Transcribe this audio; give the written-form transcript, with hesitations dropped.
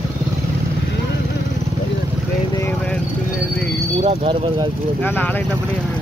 पूरा घर भर गाइस पूरा।